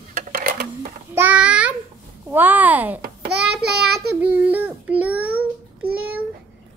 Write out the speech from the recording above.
Dad? What? Did I play at the blue, blue, blue?